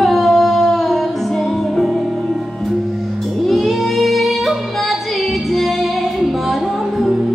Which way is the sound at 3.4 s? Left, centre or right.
Centre.